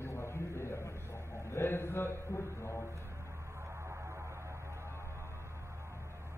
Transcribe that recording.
Et la production anglaise polyvalente.